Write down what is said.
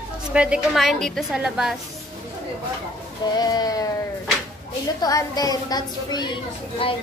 Pwede kumain dito sa labas. There. May lutuan din. That's free. Ay.